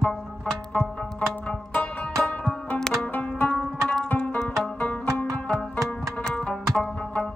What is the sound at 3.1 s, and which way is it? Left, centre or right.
Zither, left.